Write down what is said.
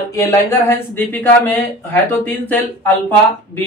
ये लैंगरहैंस दीपिका में है तो 3 सेल, अल्फा,